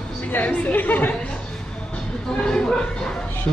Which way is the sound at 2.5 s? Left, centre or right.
Centre.